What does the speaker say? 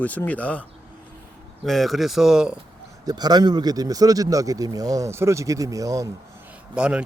있습니다. 네, 그래서 바람이 불게 되면 쓰러지게 되면 많은.